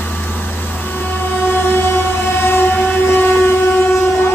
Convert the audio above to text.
(no speech)